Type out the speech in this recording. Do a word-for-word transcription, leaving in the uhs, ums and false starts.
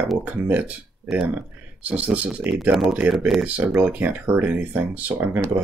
Will commit. And since this is a demo database, I really can't hurt anything. So I'm gonna go